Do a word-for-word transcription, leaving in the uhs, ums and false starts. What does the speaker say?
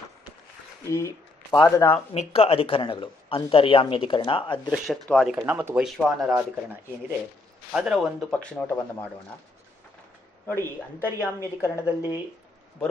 ಈ ಪಾದದ ಮಿಕ್ಕ ಅಧಿಕರಣಗಳು ಅಂತರ್ಯಾಮ್ಯಧಿಕರಣ, ಅದೃಶ್ಯತ್ವಾಧಿಕರಣ ಮತ್ತು ವೈಶ್ವಾನರಾಧಿಕರಣ ಏನಿದೆ ಅದರ ಒಂದು ಪಕ್ಷಿನೋಟವನ್ನು ಮಾಡೋಣ. ನೋಡಿ, ಅಂತರ್ಯಾಮ್ಯಧಿಕರಣದಲ್ಲಿ.